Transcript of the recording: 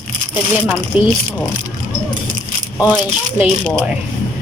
Tag 5 piso. Orange flavor.